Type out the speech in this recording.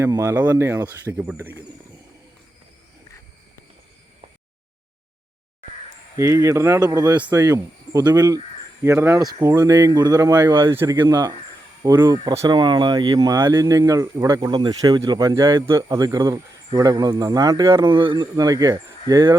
മല തന്നെയാണ് സൃഷ്ടിക്കപ്പെട്ടിരിക്കുന്നത്. ഈ ഇടനാട് പ്രദേശത്തെയും പൊതുവിൽ ഇടനാട് സ്കൂളിനെയും ഗുരുതരമായി ബാധിച്ചിരിക്കുന്ന ഒരു പ്രശ്നമാണ് ഈ മാലിന്യങ്ങൾ ഇവിടെ കൊണ്ട് നിക്ഷേപിച്ചിട്ടുള്ളത്. പഞ്ചായത്ത് അധികൃതർ ഇവിടെ കൊണ്ടുവന്ന നാട്ടുകാരെന്ന നിലയ്ക്ക്.